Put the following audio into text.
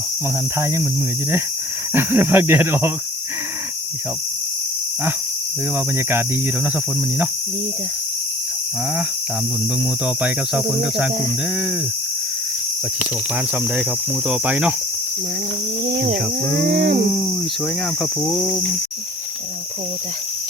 บางหันทายยังเหมือนมืออยู่เด้ พักแดดออกนี่ครับอ่ะหรือว่าบรรยากาศดีอยู่ดอกเนาะสาวฝนมื้อนี้เนาะ ดีจ้ะ มาตามลุ้นเบิ่งหมู่ต่อไปกับสาวฝนกับสร้างกลุ่มเด้อว่าสิโศกมานซ้ำใดครับหมู่ต่อไปเนาะ มาแล้ว นี่ครับโอ้ยสวยงามครับผม กำลังโพจ้ะ